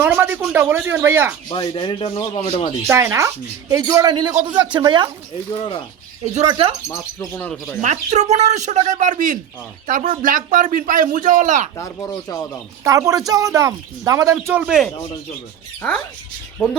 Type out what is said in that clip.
নর্মাদি কোনটা বলে দিবেন ভাইয়া? ভাই, ডাইনিটা নর, বামেটা মাদি। তাই না? এই জোড়াটা নিলে কত যাচ্ছেন ভাইয়া? এই জোড়াটা? এই জোড়াটা মাত্র 1500 টাকা। মাত্র 1500 টাকায় পারবিন। হ্যাঁ। তারপর ব্ল্যাক পারবিন, পায়ে মুজাওয়ালা। তারপরেও চাওয়া দাম। তারপরে চাওয়া দাম, দামাদাম চলবে। দাম দাম চলবে। হ্যাঁ বন্ধু।